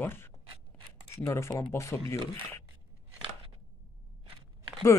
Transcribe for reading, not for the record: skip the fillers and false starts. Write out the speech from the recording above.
Var. Şunlara falan basabiliyoruz. Böyle.